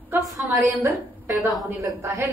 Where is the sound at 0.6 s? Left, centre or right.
Right.